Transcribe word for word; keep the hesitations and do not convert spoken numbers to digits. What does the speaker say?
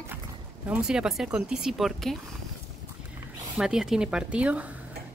Vamos a ir a pasear con Tizi porque Matías tiene partido.